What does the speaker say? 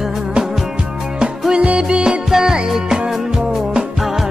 Hoile bi tai khan mon.